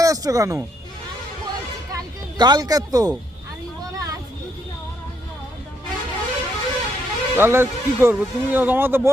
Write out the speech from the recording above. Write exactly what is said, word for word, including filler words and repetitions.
এসছো কেন? কালকে তো। তাহলে কি করবো? তুমি তোমার তো।